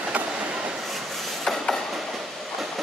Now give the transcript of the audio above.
(no speech)